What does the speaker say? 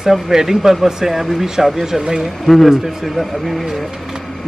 सब wedding purpose से है, अभी भी शादियाँ चल रही हैं, फेस्टिव सीजन अभी भी है।